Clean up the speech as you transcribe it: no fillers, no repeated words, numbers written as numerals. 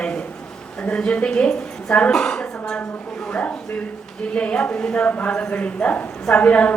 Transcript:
ಇದೆ. ಅದರ ಜೊತೆಗೆ ಸಾರ್ವಜನಿಕ ಸಮಾರಂಭಕ್ಕೂ ಕೂಡ ಜಿಲ್ಲೆಯ ವಿವಿಧ ಭಾಗಗಳಿಂದ ಸಾವಿರಾರು.